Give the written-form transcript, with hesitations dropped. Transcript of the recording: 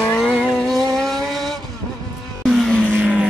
(no speech)